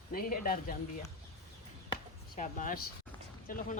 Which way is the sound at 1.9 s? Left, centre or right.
Left.